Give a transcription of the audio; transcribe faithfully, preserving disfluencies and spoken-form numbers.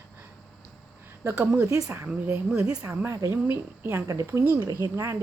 แล้วก็มื้อที่สามนี่เดะมื้อที่สามมาก็ยังมีอิหยังกันเดะผู้หญิงไปเฮ็ดงาน